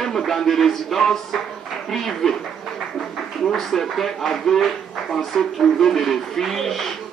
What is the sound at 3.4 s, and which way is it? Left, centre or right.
Speech, centre.